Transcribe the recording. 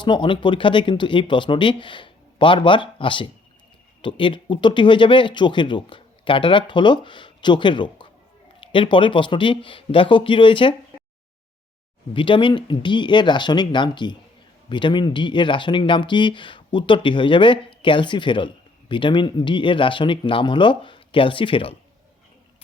অনেক পরীক্ষাতে কিন্তু এই প্রশ্নটি বারবার আসে। তো এর উত্তরটি হয়ে যাবে চোখের রোগ। ক্যাটারাক্ট হলো চোখের রোগ। এর পরের প্রশ্নটি দেখো কি রয়েছে, ভিটামিন ডি এর রাসায়নিক নাম কি? ভিটামিন ডি এর রাসায়নিক নাম কি? উত্তরটি হয়ে যাবে calciferol. Vitamin D এর রাসায়নিক নাম হলো ক্যালসিফেরল।